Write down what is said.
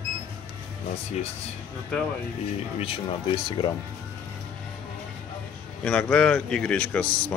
У нас есть нутелла и ветчина 200 грамм. Иногда и гречка с